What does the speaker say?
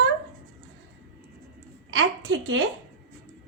1 থেকে।